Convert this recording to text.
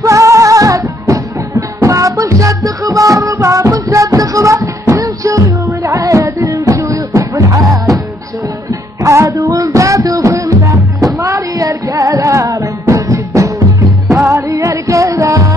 فات باطل شد خبر، باطل شد خبر، نمشوا والعاد نمشوا والعاد نمشوا عاد ونزاد وفندا مالي الكلام مالي الكلام.